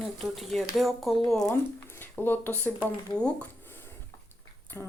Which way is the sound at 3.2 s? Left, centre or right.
Centre.